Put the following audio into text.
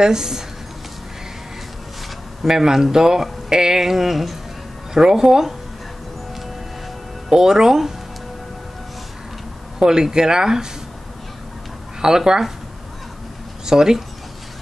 Me mandó en rojo, oro, holograph, sorry.